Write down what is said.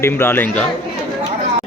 Team రాలే ఇంకా.